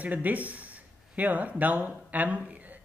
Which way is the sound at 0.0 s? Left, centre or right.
Right.